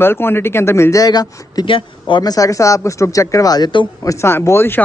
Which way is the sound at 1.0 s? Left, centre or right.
Left.